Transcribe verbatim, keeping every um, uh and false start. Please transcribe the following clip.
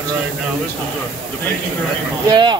Right now, this is a debate. Yeah.